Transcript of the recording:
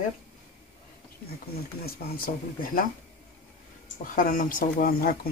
معكم البنات باغا نصاوب البهله، واخا رانا مصوبه معكم.